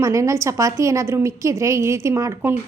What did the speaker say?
ಮನೆಯಲ್ಲಿ ಚಪಾತಿ ಏನಾದರೂ ಮಿಕ್ಕಿದ್ರೆ ಈ ರೀತಿ ಮಾಡ್ಕೊಂಡು.